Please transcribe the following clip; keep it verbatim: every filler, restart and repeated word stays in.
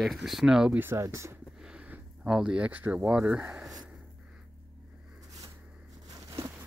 Extra snow besides all the extra water.